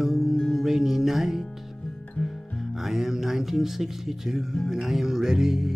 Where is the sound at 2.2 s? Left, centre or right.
Centre.